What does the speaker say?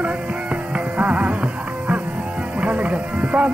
हाँ, उठा लग।